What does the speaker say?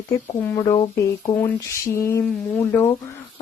কুমড়ো, বেগুন, শিম, মূলো।